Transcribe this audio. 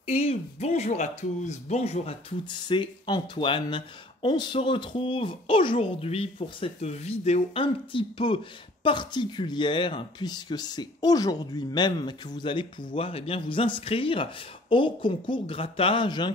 Et bonjour à tous, bonjour à toutes, c'est Antoine. On se retrouve aujourd'hui pour cette vidéo un petit peu particulière, puisque c'est aujourd'hui même que vous allez pouvoir vous inscrire au concours grattage.